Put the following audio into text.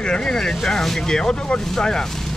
人应该是知影，我是毋知啦。